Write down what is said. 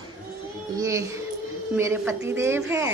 ये मेरे पतिदेव है।